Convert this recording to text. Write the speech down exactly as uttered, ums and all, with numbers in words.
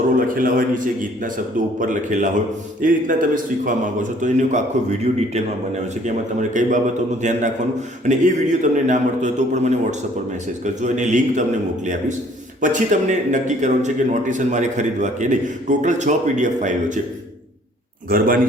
લખેલા હોય નીચે, ગીતના શબ્દો ઉપર લખેલા હોય, એ રીતના તમે શીખવા માંગો છો તો એનો એક આખો વિડીયો ડિટેલમાં બનાવ્યો છે કે એમાં તમારે કઈ બાબતોનું ધ્યાન રાખવાનું. અને એ વિડીયો તમને ના મળતો હોય તો પણ મને વોટ્સઅપ પર મેસેજ કરજો, એની લિંક તમને મોકલી આપીશ. પછી તમને નક્કી કરવાનું છે કે નોટેશન મારે ખરીદવા કે નહીં. ટોટલ છ પીડીએફ ફાઇલો છે ગરબાની.